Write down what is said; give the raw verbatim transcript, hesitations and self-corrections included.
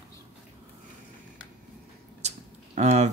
Uh,